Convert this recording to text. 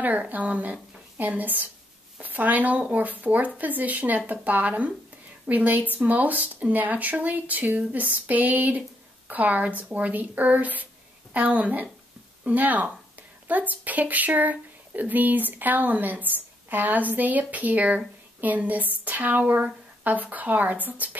Element, and this final or fourth position at the bottom relates most naturally to the spade cards or the earth element. Now, let's picture these elements as they appear in this tower of cards. Let's